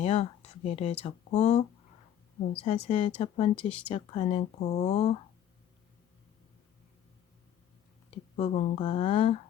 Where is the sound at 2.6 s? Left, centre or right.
Left.